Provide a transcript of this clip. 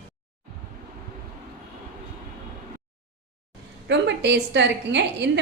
ரொம்ப டேஸ்ட்டாக இருக்குங்க. இந்த